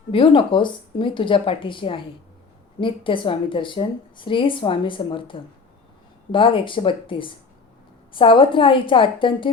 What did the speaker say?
भिवू नकोस, मी तुझ्या पाठीशी आहे. नित्य स्वामी दर्शन. श्री स्वामी समर्थ. भाग 132. सावत्र आईच्या आत्यंतिक.